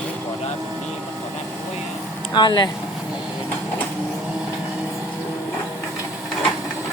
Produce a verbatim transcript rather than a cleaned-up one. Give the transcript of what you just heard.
ก่อได้แบบนี้มันก่อได้ด้วย เอาเลย ไม่เคย